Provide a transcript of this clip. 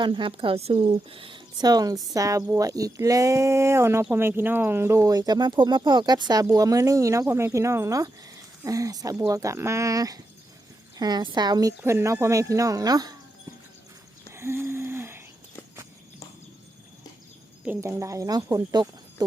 อนรับเข้าสู่ ช่องสาบัวอีกแล้วเนาะพ่อแม่พี่น้องโดยก็มาพบมาพ้อกับสาบัวเมื่อนี้เนาะพ่อแม่พี่น้องเนาะ สาบัวก็มา หาสาวมิกเพิ่นเนาะพ่อแม่พี่น้องเนาะ เป็นจังไดเนาะฝนตก